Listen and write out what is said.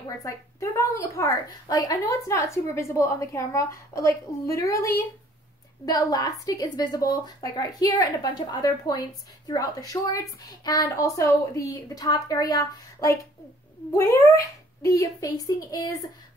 Where it's like they're falling apart. Like, I know it's not super visible on the camera, but like literally the elastic is visible like right here and a bunch of other points throughout the shorts, and also the top area, like where the facing is.